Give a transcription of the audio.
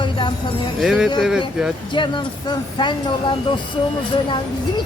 Tanıyor. İşte diyor Evet, evet ki, ya. Canımsın, senle olan dostluğumuz önemli. Bizim.